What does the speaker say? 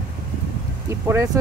Y por eso